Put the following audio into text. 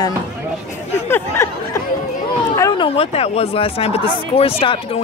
I don't know what that was last time, but the score stopped going.